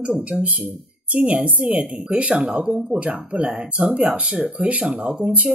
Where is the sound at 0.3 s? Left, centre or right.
Right.